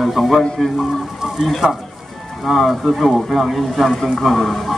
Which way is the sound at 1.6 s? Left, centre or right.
Centre.